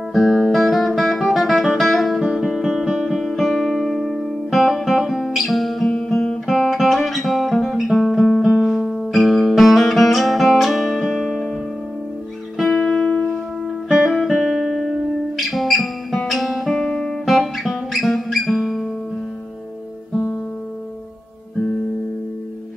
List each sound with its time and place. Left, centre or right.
0.1 s music: centre
0.5 s guitar: centre
3.0 s music: centre
6.4 s guitar: centre
7.5 s music: centre
12.6 s music: centre
13.8 s music: centre